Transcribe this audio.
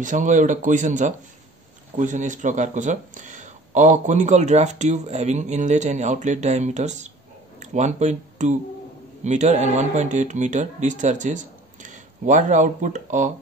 हामीसँग एउटा क्वेसन छ। क्वेसन यस प्रकारको छ। A conical draft tube having inlet and outlet diameters 1.2 meter and 1.8 meter discharges water output a.